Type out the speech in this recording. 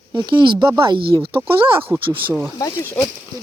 Якийсь бабай їв, то коза хоче всього. Бачиш, от.